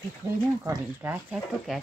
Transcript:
Itt vagyunk, amint látjátok,